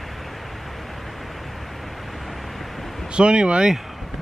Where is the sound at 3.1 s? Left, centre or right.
Right.